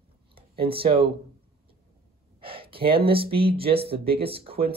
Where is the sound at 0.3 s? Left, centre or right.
Right.